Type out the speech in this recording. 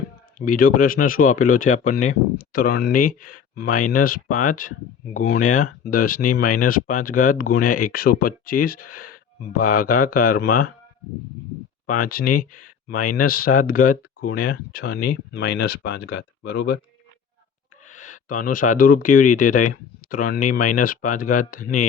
બીજો પ્રશ્ન શું આપેલો છે આપણને? 3ની -5 ગુણ્યા 10ની -5 ઘાત ગુણ્યા 125 ભાગાકારમાં 5ની -7 ઘાત ગુણ્યા 6ની -5 ઘાત, બરોબર? તો આનું સાદુરૂપ કેવી રીતે થાય? 3ની -5 ઘાતને.